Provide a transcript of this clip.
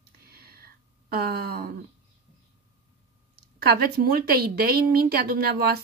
Că aveți multe idei în mintea dumneavoastră.